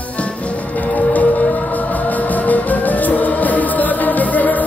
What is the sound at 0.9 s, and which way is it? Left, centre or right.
Music, left.